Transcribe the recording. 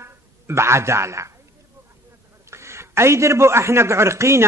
بعدالة. ܐܝܕܪܒܐ ܐܚܢܐ ܓܥܪܩܝܢܐ